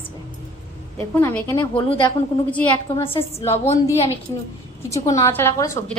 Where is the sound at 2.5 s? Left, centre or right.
Centre.